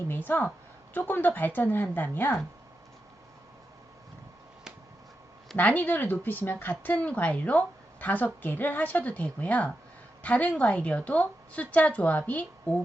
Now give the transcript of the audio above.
에서 조금 더 발전을 한다면 난이도를 높이시면 같은 과일로 5개를 하셔도 되고요. 다른 과일이어도 숫자 조합이 5.